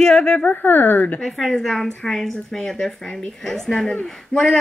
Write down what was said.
I've ever heard. My friend is Valentine's with my other friend because one of them.